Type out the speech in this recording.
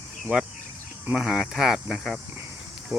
วัด มหาธาตุนะครับ